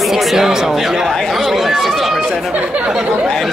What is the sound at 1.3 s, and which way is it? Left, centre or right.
Chatter, centre.